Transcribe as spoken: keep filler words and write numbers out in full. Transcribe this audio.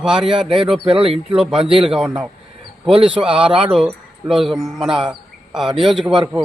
భార్య, నేను, పిల్లలు ఇంట్లో బందీలుగా ఉన్నాం. పోలీసు ఆనాడు లో మన ఆ, నియోజకవర్గ.